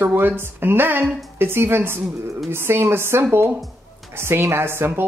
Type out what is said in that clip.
Woods. And then it's even same as simple.